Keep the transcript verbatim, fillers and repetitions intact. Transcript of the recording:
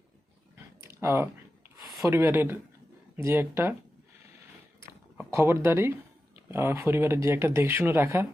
পরিবারের যে একটা খবরদারি, পরিবারের যে একটা দেখেশুনে রাখা।